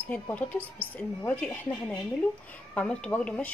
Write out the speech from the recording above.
صينية بطاطس، بس المرة دي إحنا هنعمله وعملته برده.